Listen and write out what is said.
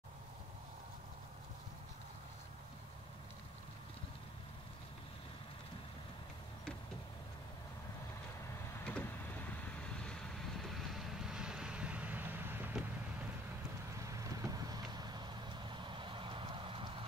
(no speech)